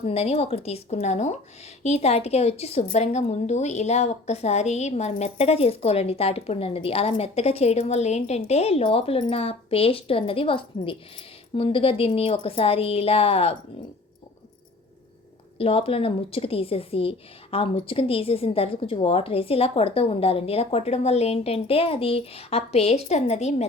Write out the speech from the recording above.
ఉందని ఒకటి తీసుకున్నాను. ఈ తాటికాయ వచ్చి శుభ్రంగా ముందు ఇలా ఒక్కసారి మనం మెత్తగా చేసుకోవాలండి తాటిపండు అన్నది. అలా మెత్తగా చేయడం వల్ల ఏంటంటే లోపల ఉన్న పేస్ట్ అన్నది వస్తుంది. ముందుగా దీన్ని ఒకసారి ఇలా లోపల ఉన్న ముచ్చుకు తీసేసి, ఆ ముచ్చుకుని తీసేసిన తర్వాత కొంచెం వాటర్ వేసి ఇలా కొడుతూ ఉండాలండి. ఇలా కొట్టడం వల్ల ఏంటంటే అది ఆ పేస్ట్ అన్నది.